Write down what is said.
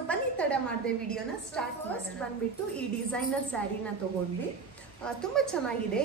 ಬನ್ನಿ, ತಡ ಮಾಡದೆ ವಿಡಿಯೋನ ಸ್ಟಾರ್ಟ್. ಫಸ್ಟ್ ಬಂದ್ಬಿಟ್ಟು ಈ ಡಿಸೈನರ್ ಸ್ಯಾರಿನ ತಗೊಂಡ್ವಿ. ತುಂಬ ಚೆನ್ನಾಗಿದೆ.